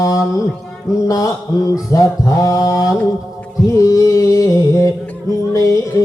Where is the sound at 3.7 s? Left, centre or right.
Left.